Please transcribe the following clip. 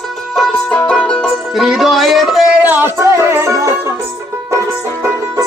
হৃদয়েতে আছে।